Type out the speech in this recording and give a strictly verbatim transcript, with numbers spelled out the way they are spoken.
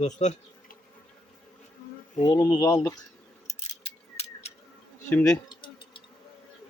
Dostlar, oğlumuzu aldık. Şimdi.